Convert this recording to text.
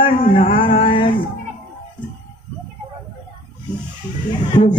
Narayan.